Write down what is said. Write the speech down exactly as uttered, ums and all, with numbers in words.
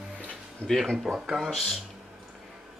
Weer een plak kaas.